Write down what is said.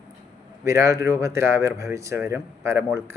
വിരാട് രൂപത്തിൽ ആവിർഭവിച്ചവരും.